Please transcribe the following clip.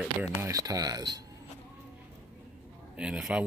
They're nice ties. And if I